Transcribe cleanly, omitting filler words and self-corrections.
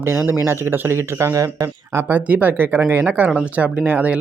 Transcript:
அப்படின்னு வந்து மீனாட்சி கிட்ட சொல்லிக்கிட்டு இருக்காங்க. அப்போ தீபா கேட்குறாங்க, என்னக்கா நடந்துச்சு அப்படின்னு. அதை.